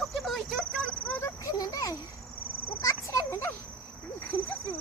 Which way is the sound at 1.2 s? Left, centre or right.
Left.